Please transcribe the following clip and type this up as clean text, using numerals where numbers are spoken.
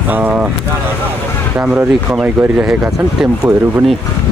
राम्ररी कमाइ गरिरहेका छन्। टेम्पोहरू पनि।